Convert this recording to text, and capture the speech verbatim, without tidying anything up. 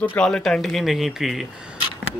तो call attend ही नहीं की।